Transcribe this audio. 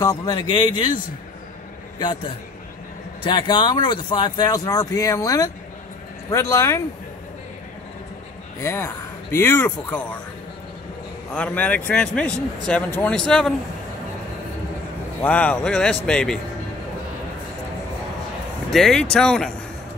Complement of gauges. Got the tachometer with the 5,000 RPM limit. Red line. Yeah, beautiful car. Automatic transmission, 727. Wow, look at this baby. Daytona.